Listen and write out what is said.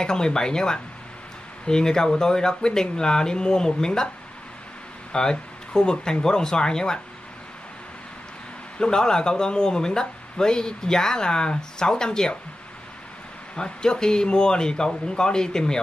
2017 nhé các bạn. Thì người cậu của tôi đã quyết định là đi mua một miếng đất ở khu vực thành phố Đồng Xoài nhé các bạn. Lúc đó là cậu tôi mua một miếng đất với giá là 600 triệu. Đó, trước khi mua thì cậu cũng có đi tìm hiểu.